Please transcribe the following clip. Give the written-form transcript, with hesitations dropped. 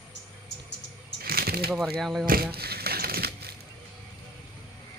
ഇനിയിപ്പോൾ പറിക്കാനുള്ളതെന്ന് പറഞ്ഞാൽ.